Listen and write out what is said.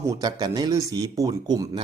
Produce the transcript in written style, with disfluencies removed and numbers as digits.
ฮู้จักกันในฤๅษีปูนกุ้มนะ